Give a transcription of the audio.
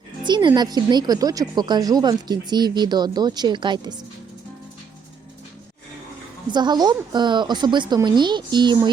Ціни на вхідний квиточок покажу вам в кінці відео. Дочекайтесь. Загалом, особисто мені і моїй